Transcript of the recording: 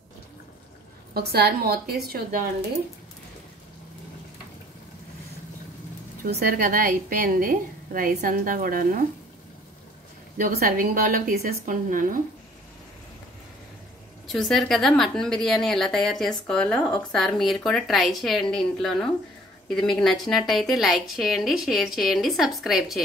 ఒకసారి మూత తీసి చూద్దామండి. చూసారు కదా, అయిపోయింది రైస్ అంతా కూడాను. ఇది ఒక సర్వింగ్ బౌల్లోకి తీసేసుకుంటున్నాను. చూసారు కదా మటన్ బిర్యానీ ఎలా తయారు చేసుకోవాలో. ఒకసారి మీరు కూడా ట్రై చేయండి ఇంట్లోనూ. ఇది మీకు నచ్చినట్టయితే లైక్ చేయండి, షేర్ చేయండి, సబ్స్క్రైబ్ చేయండి.